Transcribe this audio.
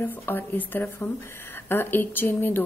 और इस तरफ हम एक चेन में दो।